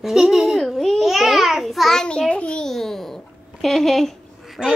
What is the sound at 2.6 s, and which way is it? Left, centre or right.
Babbling, centre.